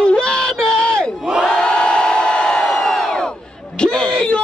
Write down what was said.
M! Guinho!